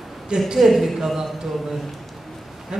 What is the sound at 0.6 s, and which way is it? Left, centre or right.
Speech, centre.